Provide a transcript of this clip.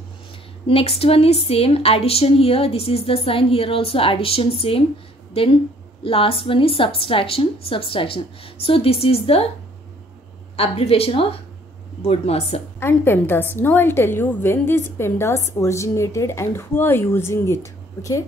Next one is same addition here. This is the sign here also addition same. Then last one is subtraction, subtraction. So this is the abbreviation of BODMAS. And PEMDAS. Now I'll tell you when this PEMDAS originated and who are using it. Okay.